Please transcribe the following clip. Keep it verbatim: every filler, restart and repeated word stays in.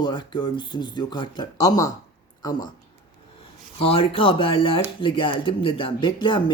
Olarak görmüşsünüz diyor kartlar. Ama ama harika haberlerle geldim. Neden? Beklenmeyen.